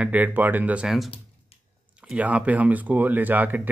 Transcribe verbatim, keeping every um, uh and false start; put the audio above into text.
Dead part in the sense, यहाँ पे हम इसको ले जाके।